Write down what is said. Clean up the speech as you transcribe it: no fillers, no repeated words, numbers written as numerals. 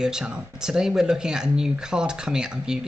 Channel. Today we're looking at a new card coming out of Yu-Gi-Oh!